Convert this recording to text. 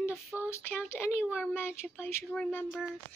The Falls Count Anywhere match, if I should remember.